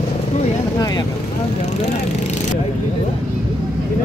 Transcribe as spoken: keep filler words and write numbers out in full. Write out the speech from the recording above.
यहाँ।